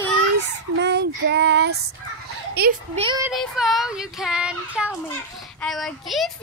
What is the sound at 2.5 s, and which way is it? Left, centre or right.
Speech, right.